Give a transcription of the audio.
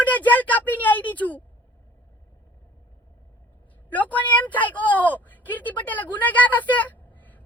Jail કાપીને આવી છું. લોકોને એમ થાય કે ઓહો, કીર્તિ પટેલ ગુનેગાર હશે.